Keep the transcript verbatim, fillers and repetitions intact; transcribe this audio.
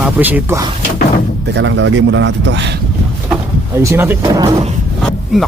Appreciate ko. Teka lang, lalagay muna natin to. Ayusin natin.